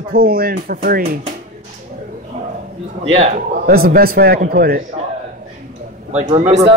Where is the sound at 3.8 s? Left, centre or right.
Right.